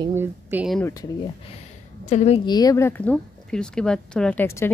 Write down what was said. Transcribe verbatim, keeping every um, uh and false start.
मेरी पेन उठ रही है। चलिए मैं ये अब रख दूँ, फिर उसके बाद थोड़ा टेक्सचर।